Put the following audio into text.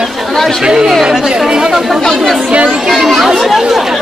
Teşekkür ederim.